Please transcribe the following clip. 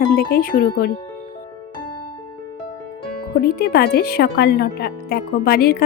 এখান থেকেই শুরু করি। ঘড়িতে বাজে সকাল 9টা। দেখো বাড়ির।